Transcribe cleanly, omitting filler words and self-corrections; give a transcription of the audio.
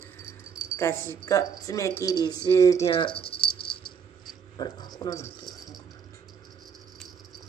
かしこ、爪切り終了。あれ、こんななってる。